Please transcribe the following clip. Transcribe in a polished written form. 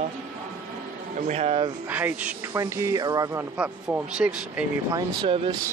And we have H20 arriving on the platform 6, Emu Plains service.